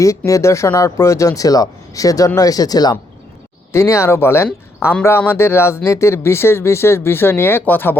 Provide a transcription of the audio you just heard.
দিক নির্দেশনার প্রয়োজন ছিল, সেজন্য এসেছিলাম। তিনি আরও বলেন, আমরা আমাদের রাজনীতির বিশেষ বিশেষ বিষয় নিয়ে কথা।